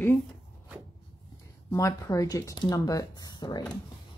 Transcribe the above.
My project number 3.